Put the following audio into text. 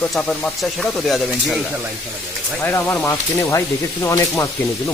চাপের মাছ চাই সেটাও তো দেওয়া যাবে ইনশাআল্লাহ। ইনশাআল্লাহ, ইনশাআল্লাহ দেওয়া যাবে। ভাইরা আমার মাছ কেনে ভাই, দেখে শুনে অনেক মাছ কেনে, কিন্তু।